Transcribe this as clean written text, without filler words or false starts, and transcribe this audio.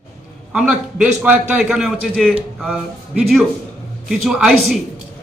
আমরা বেশ কয়েকটা এখানে হচ্ছে যে ভিডিও, কিছু আইসি।